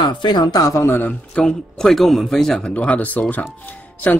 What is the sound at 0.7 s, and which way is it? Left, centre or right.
Speech, left.